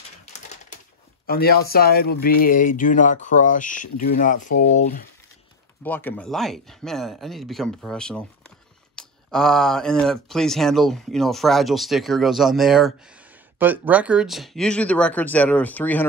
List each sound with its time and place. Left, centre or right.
0.2 s typewriter: centre
1.2 s speech: left
5.9 s speech: centre